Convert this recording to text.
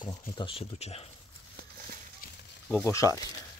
Uitați ce duce. Gogoșari.